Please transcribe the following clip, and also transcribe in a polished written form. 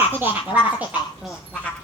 าสที่เดือยหักหรือว่าพลาสติกแตกมีนะครับ